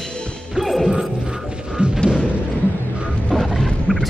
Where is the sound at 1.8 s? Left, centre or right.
Right.